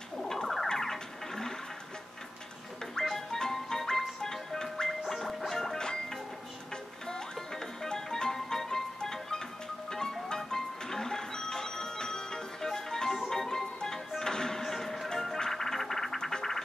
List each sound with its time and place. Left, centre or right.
0.3 s a sound: centre
0.7 s music: centre
3.0 s music: centre
5.8 s music: centre